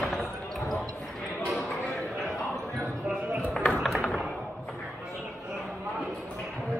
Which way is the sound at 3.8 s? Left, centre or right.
Centre.